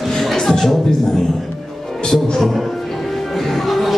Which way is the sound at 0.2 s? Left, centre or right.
Centre.